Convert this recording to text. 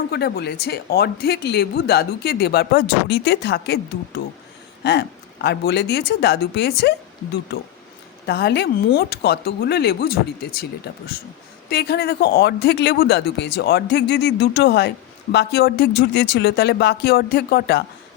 অঙ্কটা বলেছে অর্ধেক লেবু দাদুকে দেবার পর ঝুড়িতে থাকে দুটো, হ্যাঁ, আর বলে দিয়েছে দাদু পেয়েছে দুটো, তাহলে মোট কতগুলো লেবু ঝুড়িতে ছিল, এটা প্রশ্ন। তো এখানে দেখো অর্ধেক লেবু দাদু পেয়েছে, অর্ধেক যদি দুটো হয়, বাকি অর্ধেক ঝুড়িতে ছিল, তাহলে বাকি অর্ধেক কটা?